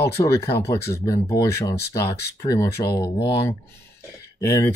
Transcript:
Volatility complex has been bullish on stocks pretty much all along. And if